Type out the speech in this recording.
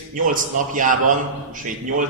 8 napjában, húsvét 8.